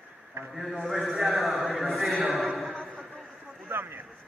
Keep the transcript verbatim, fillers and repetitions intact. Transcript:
Победу Севастьянова, Гусейнова. Куда мне?